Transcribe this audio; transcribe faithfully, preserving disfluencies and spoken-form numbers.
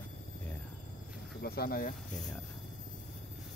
Ya. Sebelah sana ya. Ya.